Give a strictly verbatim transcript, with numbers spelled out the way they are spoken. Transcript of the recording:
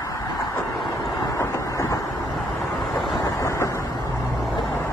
(no speech)